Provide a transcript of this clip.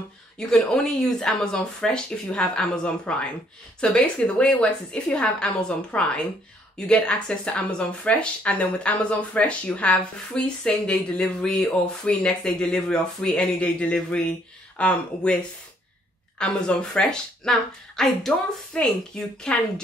You can only use AmazonFresh if you have Amazon Prime. So basically the way it works is if you have Amazon Prime, you get access to Amazon Fresh, and then with Amazon Fresh, you have free same day delivery or free next day delivery or free any day delivery with Amazon Fresh. Now, I don't think you can